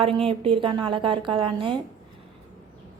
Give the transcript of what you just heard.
பாருங்க எப்படி இருக்கான்னு, அழகாக இருக்காதான்னு.